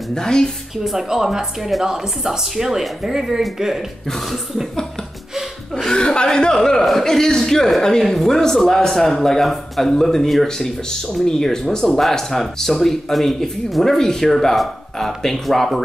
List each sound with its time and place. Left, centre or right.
0.1 s a man's voice: centre
0.8 s speech: centre
5.9 s a man's voice: left
6.8 s a man's voice: centre